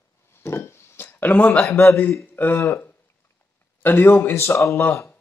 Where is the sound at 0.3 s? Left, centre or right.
Left.